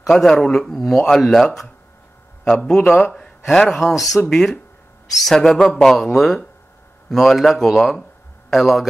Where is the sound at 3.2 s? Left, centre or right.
Centre.